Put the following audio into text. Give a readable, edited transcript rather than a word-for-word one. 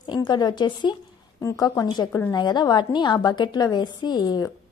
ఇంకోటి వచ్చేసి ఇంకా కొన్ని చెక్కులు ఉన్నాయి కదా, వాటిని ఆ బకెట్లో వేసి.